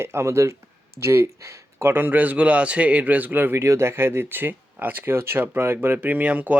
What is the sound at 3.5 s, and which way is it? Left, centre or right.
Speech, right.